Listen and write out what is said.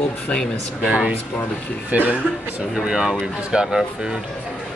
World famous Very Pop's Barbecue. Fitting. So here we are, we've just gotten our food.